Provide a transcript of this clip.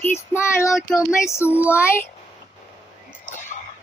คริสต์มาสเราจะไม่สวย